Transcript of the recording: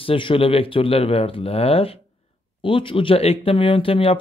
Size şöyle vektörler verdiler. Uç uca ekleme yöntemi.